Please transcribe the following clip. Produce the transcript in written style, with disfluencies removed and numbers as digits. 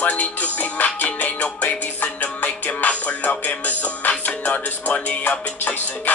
Money to be making, ain't no babies in the making. My pull-out game is amazing. All this money I've been chasing.